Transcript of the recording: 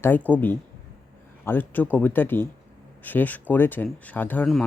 তাই কবি আলোচ্য কবিতাটি শেষ করেছেন সাধারণ।